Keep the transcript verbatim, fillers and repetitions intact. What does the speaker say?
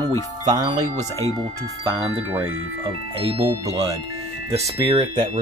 We finally was able to find the grave of Abel Blood, the spirit that